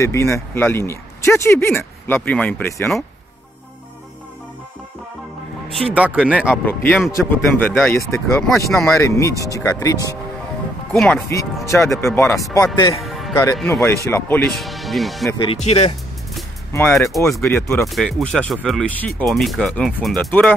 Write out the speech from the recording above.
Bine la linie. Ceea ce e bine la prima impresie, nu? Și dacă ne apropiem, ce putem vedea este că mașina mai are mici cicatrici, cum ar fi cea de pe bara spate, care nu va ieși la polish din nefericire. Mai are o zgârietură pe ușa șoferului și o mică înfundătură.